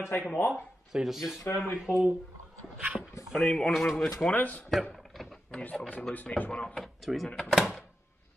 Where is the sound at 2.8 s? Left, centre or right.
Centre.